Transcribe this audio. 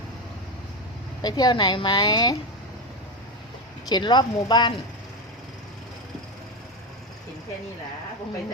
ไปเที่ยวไหนไหม เข็นรอบหมู่บ้าน เห็นแค่นี้แหละบ่ไป